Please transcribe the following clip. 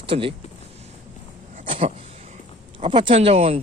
같은데. 아파트 현장은.